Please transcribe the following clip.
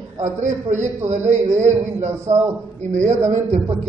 A tres proyectos de ley de Aylwin lanzados inmediatamente después que